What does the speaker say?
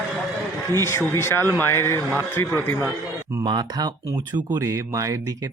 কি সুবিশাল মায়ের মাতৃ প্রতিমা। মাথা উঁচু করে মায়ের দিকে।